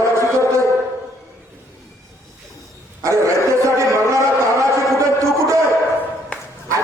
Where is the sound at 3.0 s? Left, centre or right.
Right.